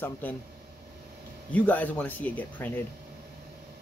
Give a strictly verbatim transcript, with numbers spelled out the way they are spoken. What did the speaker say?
Something, you guys wanna see it get printed.